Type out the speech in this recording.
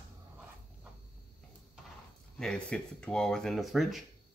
Let it sit for 2 hours in the fridge.